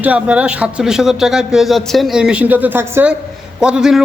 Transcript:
এটা আপনারা 47,000 টাকায় পেয়ে যাচ্ছেন। এই মেশিনটাতে থাকছে কতদিনের?